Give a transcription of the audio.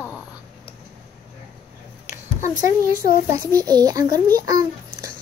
I'm 7 years old, about to be 8. I'm gonna be.